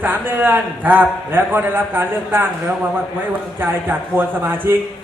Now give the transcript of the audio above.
3 เดือน ครับ แล้วก็ได้รับการเลือกตั้งแล้วไว้วางใจจากมวลสมาชิก